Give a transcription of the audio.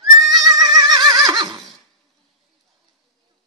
(no speech)